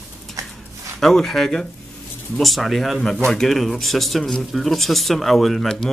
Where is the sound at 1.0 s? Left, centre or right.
Centre.